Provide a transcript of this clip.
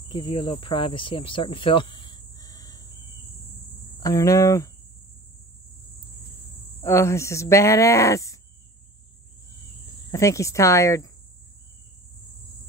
Give you a little privacy. I'm starting to feel, I don't know. Oh, this is badass. I think he's tired.